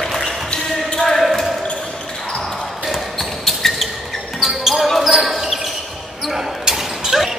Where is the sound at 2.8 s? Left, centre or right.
Centre.